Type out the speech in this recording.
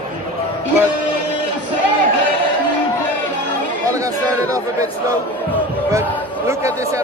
But Malaga started off a bit slow, but look at this.